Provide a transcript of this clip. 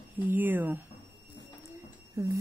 U.